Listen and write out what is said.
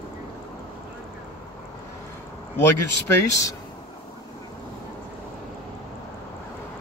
Luggage space.